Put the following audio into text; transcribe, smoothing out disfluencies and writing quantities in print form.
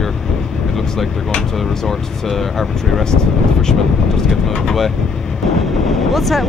It looks like they're going to resort to arbitrary arrest of the fishermen just to get them out of the way. What's that?